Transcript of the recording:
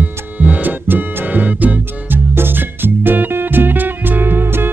(no speech)